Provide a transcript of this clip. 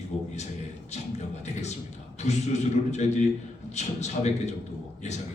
2024에 참여가 되겠습니다. 부스 수로는 저희들이 1,400개 정도 예상이.